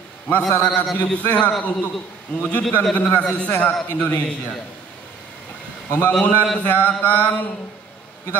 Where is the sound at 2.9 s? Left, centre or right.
Left.